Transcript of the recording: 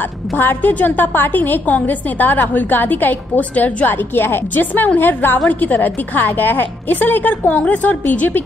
Bharatiya Janata party ने कांग्रेस नेता राहुल गांधी का एक पोस्टर जारी किया है, जिसमें उन्हें रावण की तरह दिखाया गया है। इसे लेकर कांग्रेस और बीजेपी।